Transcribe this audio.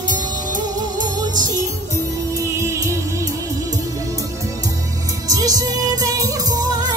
无情的，只是悲欢。